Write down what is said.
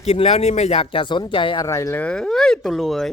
กินแล้วนี่ไม่อยากจะสนใจอะไรเลยตุลุย